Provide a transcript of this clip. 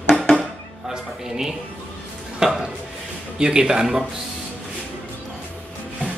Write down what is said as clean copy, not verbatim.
Harus pakai ini. Yuk kita unbox.